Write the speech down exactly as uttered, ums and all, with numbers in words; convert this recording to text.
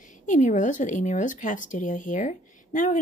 Amy Rose with Amy Rose Craft Studio here. Now we're